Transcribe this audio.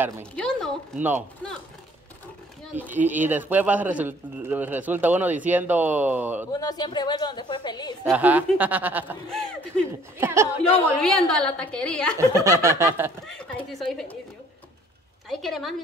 Carmen. Yo no. No. No. Yo no. Y después resulta uno diciendo... Uno siempre vuelve donde fue feliz. Ajá. Yo volviendo a la taquería. Ahí sí soy feliz yo. Ahí quiere más.